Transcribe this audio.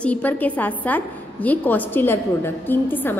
Cheaper के साथ साथ ये कॉस्टलीर प्रोडक्ट, कीमती सामान।